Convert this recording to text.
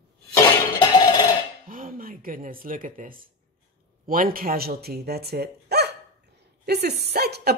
Oh my goodness, look at this. One casualty, that's it. Ah, this is such a